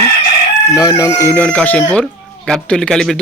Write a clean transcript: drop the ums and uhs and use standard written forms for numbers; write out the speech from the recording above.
৯ নং ইউনিয়ন কাশিমপুর, গাবতলী কালীবাড়ি।